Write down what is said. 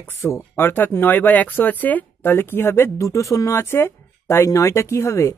100, অর্থাৎ 9 বাই 100 আছে, তাহলে কি হবে? দুটো শূন্য আছে, তাই 9টা কি হবে?